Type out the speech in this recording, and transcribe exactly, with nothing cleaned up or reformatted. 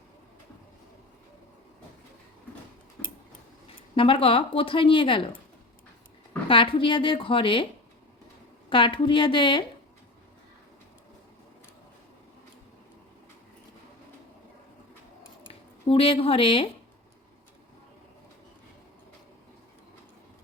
Number ক, কোথায় নিয়ে গেল? কাঠুরিয়াদের ঘরে, কাঠুরিয়াদের কুঁড়ে ঘরে।